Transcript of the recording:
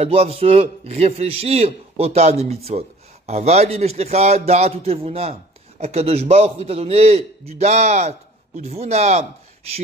Elles doivent se réfléchir au tas des mitzvot. Avali meshlecha da'at utevuna. Akadosh Baruch Hu t'a donné du da'at ou tvuna.